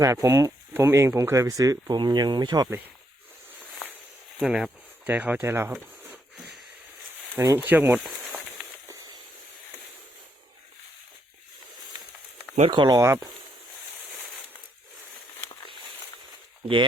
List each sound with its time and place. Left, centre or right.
0.0 s speech: right
2.0 s speech: right
4.4 s speech: centre
5.0 s speech: right
7.3 s speech: right
7.9 s speech: centre
12.7 s speech: right
13.0 s speech: right